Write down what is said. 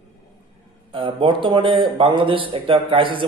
বর্তমানে বাংলাদেশ একটা ক্রাইসিসের।